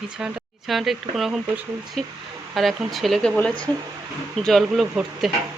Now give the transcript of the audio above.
বিছানাটা একটু কোনোরকম পরিষ্কার করছি। আর এখন ছেলেকে বলেছি জলগুলো ভরতে।